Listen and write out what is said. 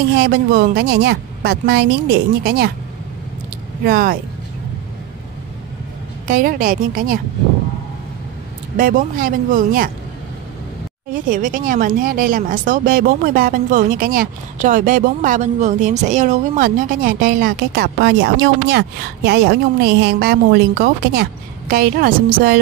Hai bên vườn cả nhà nha. Bạch mai Miến Điện nha cả nhà. Rồi. Cây rất đẹp nha cả nhà. B42 bên vườn nha. Giới thiệu với cả nhà mình ha, đây là mã số B43 bên vườn nha cả nhà. Rồi B43 bên vườn thì em sẽ giao lưu với mình ha cả nhà. Đây là cái cặp giảo nhung nha. Dạ giảo nhung này hàng 3 mùa liền cốt cả nhà. Cây rất là sum xuê.